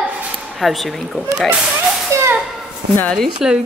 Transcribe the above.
Huizenwinkel, kijk. Nou, die is leuk.